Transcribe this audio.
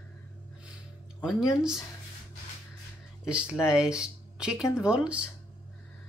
Onions, sliced chicken balls.